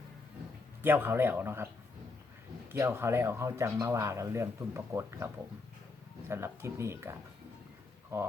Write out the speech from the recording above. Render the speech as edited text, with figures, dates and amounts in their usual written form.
เกี่ยวข้าวแล้วเนาะครับ เกี่ยวข้าวแล้วเฮาจั่งมาว่ากันเรื่องตุ้มปลากดครับผม สำหรับคลิปนี้ก็ ขอ